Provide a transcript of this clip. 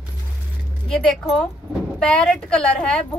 ये देखो parrot colour है।